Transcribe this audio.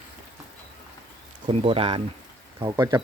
คนโบราณเขาก็จะ